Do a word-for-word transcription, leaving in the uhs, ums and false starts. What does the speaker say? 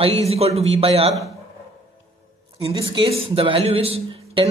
I is equal to V by R. In this case, the value is ten.